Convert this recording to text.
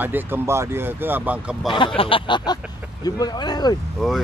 Adik kembar dia ke abang kembar tak tahu. Jumpa kat mana, Oi? Oi.